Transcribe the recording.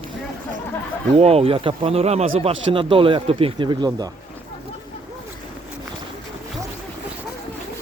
Wow, jaka panorama, zobaczcie na dole, jak to pięknie wygląda.